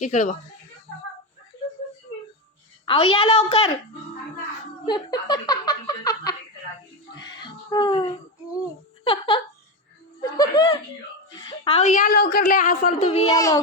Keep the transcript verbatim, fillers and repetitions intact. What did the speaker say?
इकडे बघ. अहो या लवकर. अहो या लवकर, लय हसाल तुम्ही, या लवकर.